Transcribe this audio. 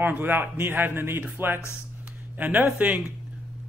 Arms without having the need to flex. And another thing,